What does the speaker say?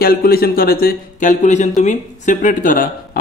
Calculation करायचं आहे, calculation तुम्ही सेपरेट करा.